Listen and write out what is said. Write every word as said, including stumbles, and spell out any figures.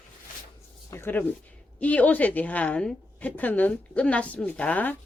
그럼 이 옷에 대한 패턴은 끝났습니다.